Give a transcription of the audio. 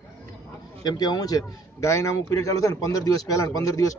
કેમ કે શું છે, ગાયના અમુક પીરિયડ ચાલુ થાય ને 15 દિવસ પહેલા, 15 દિવસ.